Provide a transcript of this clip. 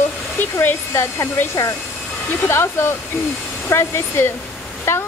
Decrease the temperature. You could also press this down.